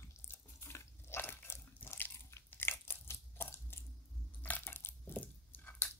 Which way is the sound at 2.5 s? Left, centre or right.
Left.